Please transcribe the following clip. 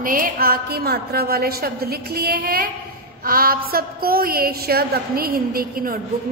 ने आ की मात्रा वाले शब्द लिख लिए हैं। आप सबको ये शब्द अपनी हिंदी की नोटबुक।